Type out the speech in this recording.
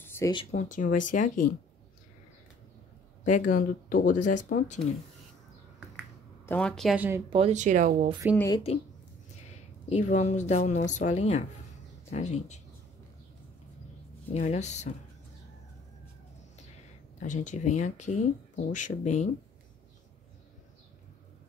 Sexto pontinho vai ser aqui. Pegando todas as pontinhas. Então, aqui a gente pode tirar o alfinete e vamos dar o nosso alinhavo, tá, gente? E olha só. A gente vem aqui, puxa bem.